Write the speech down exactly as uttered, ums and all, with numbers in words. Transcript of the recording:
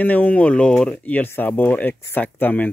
Tiene un olor y el sabor exactamente.